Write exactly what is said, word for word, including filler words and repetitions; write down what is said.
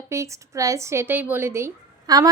Fixed price সেটাই বলে দিই। আমার।